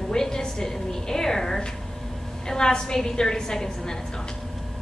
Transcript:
Witnessed it in the air, it lasts maybe 30 seconds and then it's gone.